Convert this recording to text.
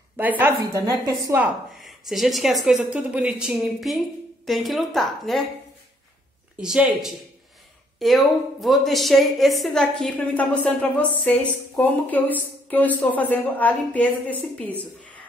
Mas a vida, né, pessoal? Se a gente quer as coisas tudo bonitinho, limpinho, tem que lutar, né? E, gente, eu vou deixar esse daqui pra mim tá mostrando pra vocês como que eu estou fazendo a limpeza desse piso.